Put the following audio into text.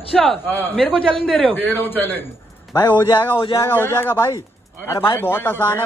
अच्छा, हाँ। मेरे को चैलेंज दे रहे हो? दे रहा हूँ चैलेंज। भाई हो जाएगा, हो जाएगा, हो जाएगा भाई। अरे भाई बहुत आसान है।